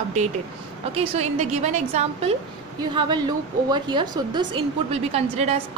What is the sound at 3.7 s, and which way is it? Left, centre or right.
A woman's voice, centre.